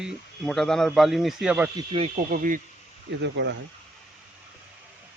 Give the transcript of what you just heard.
মোটা দানার বালি মিশিয়ে আবার কিছু এই কোকোপিট এতে করা হয়।